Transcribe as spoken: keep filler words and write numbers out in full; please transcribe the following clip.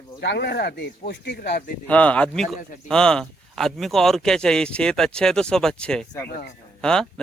चांगलं राहते, पौष्टिक राहते ते. हाँ, आदमी को खाण्यासाठी. हाँ, आदमी को और क्या चाहिए? सेहत अच्छा है तो सब अच्छा है. सब अच्छा है. हाँ.